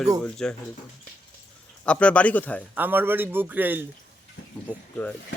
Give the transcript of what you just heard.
হরি বল, জয় হরি বল। আপনার বাড়ি কোথায়? আমার বাড়ি বুকরাইল। বকরাই।